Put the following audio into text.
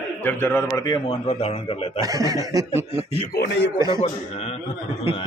जब जरूरत पड़ती है मोहन व्रत धारण कर लेता है। ये कौन है, ये कौन है, कौन है?